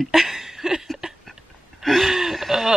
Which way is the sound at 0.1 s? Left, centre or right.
Centre.